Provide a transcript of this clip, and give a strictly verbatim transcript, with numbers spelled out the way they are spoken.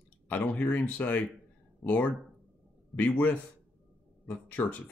I don't hear him say, Lord, be with the church at